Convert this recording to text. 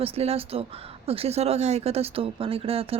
बसलेला असतो. अक्षय सर्व काही ऐकत असतो, पण इकडे अथर्व.